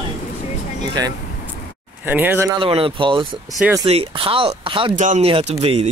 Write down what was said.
Okay. And here's another one of the poles. Seriously, how dumb do you have to be?